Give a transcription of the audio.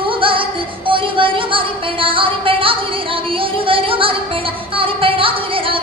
ഒരുവരും അറിപ്പെടാ അറിപ്പെടാ തുരരാവി, ഒരുവരും അറിപ്പെടാ അറിപ്പെടാ തുരരാവി.